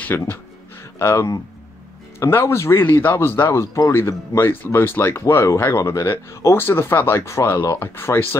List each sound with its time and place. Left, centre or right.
0.1 s speech: left
2.8 s speech: left